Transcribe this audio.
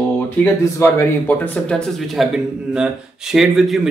ठीक है, this were very important sentences which have been shared with you.